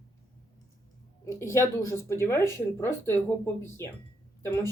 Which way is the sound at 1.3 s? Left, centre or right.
Centre.